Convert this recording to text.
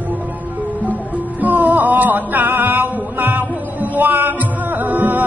พ่อเจ้านาหวง